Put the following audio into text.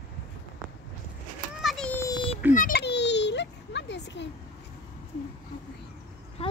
Muddy, muddy, look, mud is good.